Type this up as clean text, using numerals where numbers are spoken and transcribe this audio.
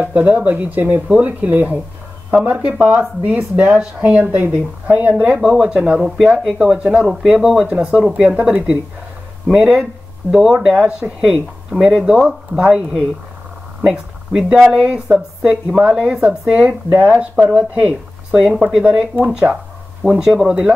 ಆಗ್ತದ. बगीचे में फूल खिले हैं. अमर के पास 20 ಡ್ಯಾಶ್ है ಅಂತ ಇದೆ. ಹೈ ಅಂದ್ರೆ ಬಹುವಚನ, ರೂಪ್ಯ ಏಕವಚನ, ರೂಪ್ಯ ಬಹುವಚನ. ಸೊ ರೂಪ್ಯ ಅಂತ ಬರಿತೀರಿ. ಮೇರೆ ದೋ ಡ್ಯಾಶ್ ಹೇ, ಮೇರೆ ದೋ ಭಾಯಿ ಹೇ. ನೆಕ್ಸ್ಟ್, ವಿದ್ಯಾಲಯ ಸಬ್ಸೆ ಹಿಮಾಲಯ ಸಬ್ಸೆ ಡ್ಯಾಶ್ ಪರ್ವತ್ ಹೇ. ಸೊ ಏನ್ ಕೊಟ್ಟಿದ್ದಾರೆ? ಊಂಚ, ಊಂಚೆ ಬರೋದಿಲ್ಲ.